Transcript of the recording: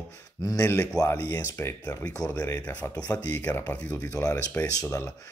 nelle quali Jens Petter, ricorderete, ha fatto fatica, era partito titolare spesso dal